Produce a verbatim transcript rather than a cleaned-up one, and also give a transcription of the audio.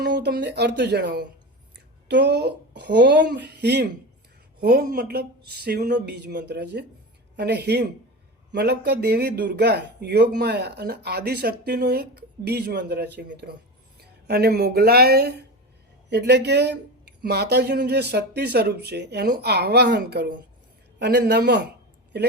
હું તમને અર્થ જણાવું તો હોમ હિમ, હોમ મતલબ શિવનો બીજ મંત્ર છે અને હિમ મતલબ કે દેવી દુર્ગા, યોગમાયા અને આદિશક્તિનો એક બીજ મંત્ર છે મિત્રો. અને મોગલાએ એટલે કે માતાજીનું જે શક્તિ સ્વરૂપ છે એનું આહ્વાન કરવું અને નમઃ એટલે.